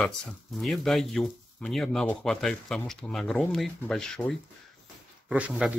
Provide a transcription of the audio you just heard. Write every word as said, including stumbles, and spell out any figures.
Не даю. Мне одного хватает, потому что он огромный, большой. В прошлом году.